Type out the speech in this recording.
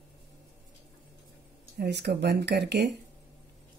अब इसको बंद करके।